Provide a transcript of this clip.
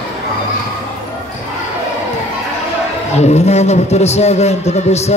Ayun na, number 37 to number 7.